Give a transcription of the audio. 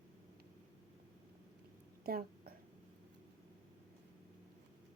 Так.